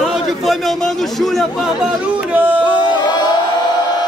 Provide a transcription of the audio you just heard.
Round foi meu mano Chulha, faz barulho!